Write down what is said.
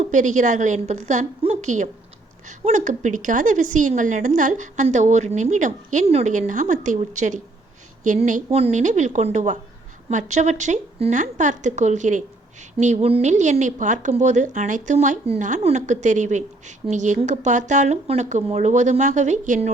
பெறுகிறார்கள் என்பதுதான் முக்கியம். உனக்கு பிடிக்காத விஷயங்கள் நடந்தால் அந்த ஒரு நிமிடம் என்னுடைய நாமத்தை உச்சரி. என்னை உன் நினைவில் கொண்டு வா. மற்றவற்றை நான் பார்த்து கொள்கிறேன். நீ உன்னில் என்னை பார்க்கும்போது அனைத்துமாய் நான் உனக்கு தெரிவேன். நீ எங்கு பார்த்தாலும் உனக்கு முழுவதுமாகவே என்னுடைய.